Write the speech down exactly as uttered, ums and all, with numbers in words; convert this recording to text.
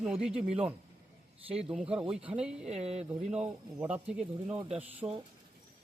নদীর যে মিলন, সেই দমুখার ওইখানেই ধরে নাও বর্ডার থেকে ধরে নাও দেড়শো।